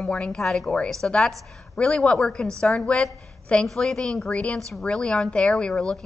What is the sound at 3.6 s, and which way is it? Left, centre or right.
A woman's voice, centre.